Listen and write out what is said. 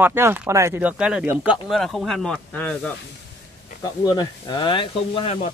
Mọt nhá. Con này thì được cái là điểm cộng nữa là không han mọt. Cộng luôn này. Đấy, không có han mọt.